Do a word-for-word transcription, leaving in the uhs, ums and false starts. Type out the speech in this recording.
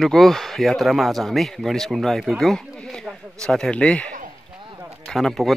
को यात्रामा आज हामी गणेश कुण्ड आइपुग्यौँ। साथीहरूले खाना पकाउँदै।